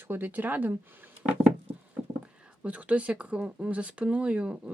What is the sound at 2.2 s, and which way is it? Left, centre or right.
Speech, right.